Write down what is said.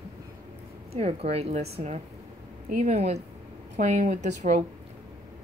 They're a great listener. Even with playing with this rope.